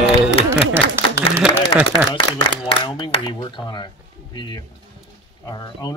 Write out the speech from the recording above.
We live in Wyoming. We work on our owner.